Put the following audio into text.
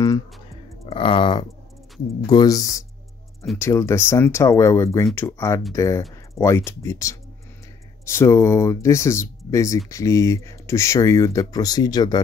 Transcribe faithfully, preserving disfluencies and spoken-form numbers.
Uh, goes until the center where we're going to add the white bit. So this is basically to show you the procedure that.